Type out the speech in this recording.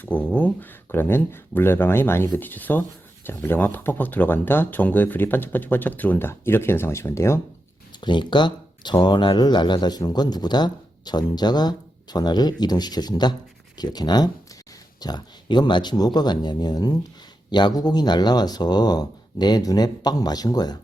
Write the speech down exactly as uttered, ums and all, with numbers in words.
주고 그러면 물레방아에 많이 부딪혀서 자, 물레방아 팍팍팍 들어간다. 전구에 불이 반짝반짝반짝 들어온다. 이렇게 연상하시면 돼요. 그러니까 전하를 날라다 주는 건 누구다? 전자가 전하를 이동시켜준다. 기억해놔. 자, 이건 마치 무엇과 같냐면 야구공이 날라와서 내 눈에 빡 맞은 거야.